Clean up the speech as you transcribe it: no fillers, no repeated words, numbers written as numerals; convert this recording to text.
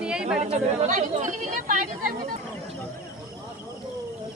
নিয়েই বাড়ি চলে যাবো।